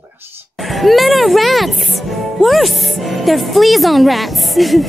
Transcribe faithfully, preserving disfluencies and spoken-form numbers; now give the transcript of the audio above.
this. Men are rats! Worse, they're fleas on rats.